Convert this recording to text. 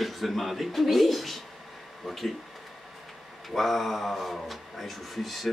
Je vous ai demandé? Oui. OK. Wow! Hey, je vous félicite.